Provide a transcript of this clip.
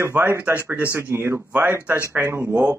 Vai evitar de perder seu dinheiro, vai evitar de cair num golpe.